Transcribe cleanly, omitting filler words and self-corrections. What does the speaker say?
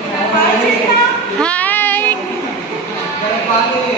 हाय।